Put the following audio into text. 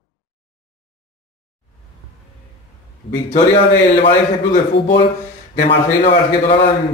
Victoria del Valencia Club de Fútbol de Marcelino García Toral.